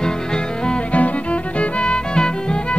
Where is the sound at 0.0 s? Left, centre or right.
Centre.